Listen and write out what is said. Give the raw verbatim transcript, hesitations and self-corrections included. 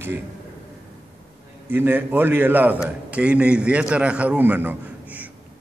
Είναι όλη η Ελλάδα και είναι ιδιαίτερα χαρούμενο.